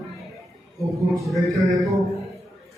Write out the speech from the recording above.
खूप खूप शुभेच्छा देतो.